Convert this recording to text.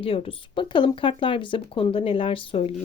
Bakalım kartlar bize bu konuda neler söylüyor.